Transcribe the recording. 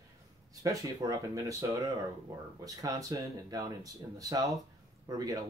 Especially if we're up in Minnesota or Wisconsin and down in the South, where we get a